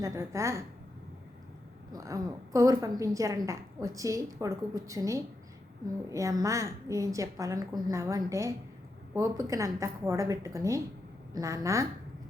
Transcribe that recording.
తర్వాత కబురు పంపించారంట. వచ్చి కొడుకు కూర్చుని, ఏమ్మా ఏం చెప్పాలనుకుంటున్నావు అంటే, ఓపికనంతా కూడబెట్టుకుని, నాన్న.